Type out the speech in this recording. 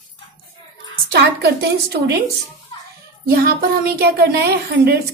Start करते हैं students. यहाँ पर हमें क्या करना है, हंड्रेड्स।